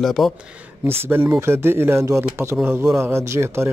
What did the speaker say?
بالنسبة للمبتدئ إلى عنده هذا ال patron هذو راه غتجيه طريقه.